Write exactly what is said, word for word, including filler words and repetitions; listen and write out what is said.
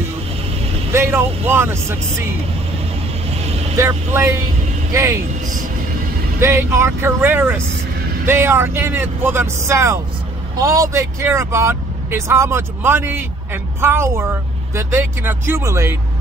They don't want to succeed. They're playing games. They are careerists. They are in it for themselves. All they care about is how much money and power that they can accumulate.